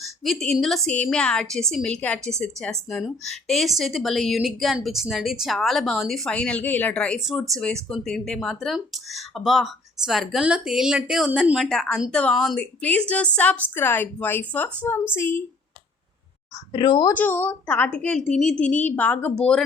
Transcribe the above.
With ఇందులో సేమియా add చేసి మిల్క్ యాడ్ చేసి చేస్తున్నాను. టేస్ట్ అయితే భలే యూనిక్గా అనిపించిందండి, చాలా బాగుంది. ఫైనల్గా ఇలా డ్రై ఫ్రూట్స్ వేసుకొని తింటే మాత్రం అబ్బా స్వర్గంలో తేలినట్టే ఉందన్నమాట, అంత బాగుంది. Please do subscribe wife of Vamsi. రోజు తాటికాయలు తిని తిని బాగా బోర్.